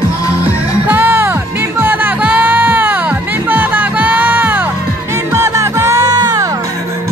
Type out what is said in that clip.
Go! Minboda go! Minboda go! Minboda go!